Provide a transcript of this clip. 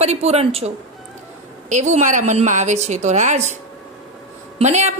પરિપૂર્ણ છો એવું મારા મનમાં આવે છે. તો રાજ, મને આપ.